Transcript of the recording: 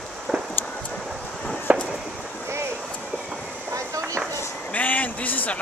Man, this is a